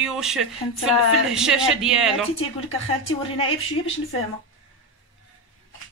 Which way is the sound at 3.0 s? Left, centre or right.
Centre.